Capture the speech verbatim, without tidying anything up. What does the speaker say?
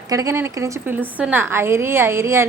ఇక్కడికి నేను ఇక్కడి నుంచి పిలుస్తున్నా, ఐరి ఐరి అని.